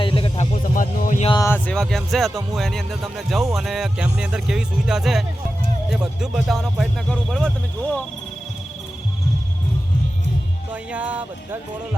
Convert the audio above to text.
એટલે કે ઠાકોર સમાજનો અહીંયા સેવા કેમ્પ છે. તો હું એની અંદર તમને જઉં અને કેમ્પની અંદર કેવી સુવિધા છે એ બધું બતાવવાનો પ્રયત્ન કરું, બરાબર? તમે જુઓ તો અહીંયા બધા જ બોર્ડો.